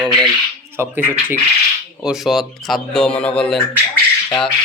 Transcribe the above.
করলেন সব কিছু ঠিক, ঔষধ খাদ্য মনে করলেন যা।